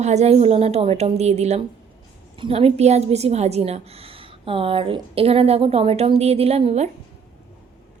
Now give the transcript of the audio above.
ভাজাই হলো না, টমেটম দিয়ে দিলাম। আমি পেঁয়াজ বেশি ভাজি না। আর এখানে দেখো টমেটম দিয়ে দিলাম এবার।